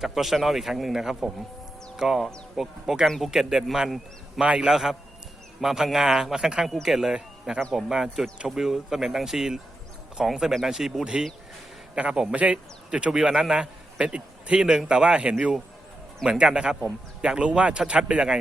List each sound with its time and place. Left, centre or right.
0.0 s a man's voice: centre
4.4 s a man's voice: centre